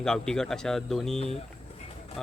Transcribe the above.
गावठी गट अशा दोन्ही.